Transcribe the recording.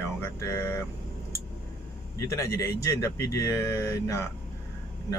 Orang kata dia tak nak jadi agent, tapi dia nak.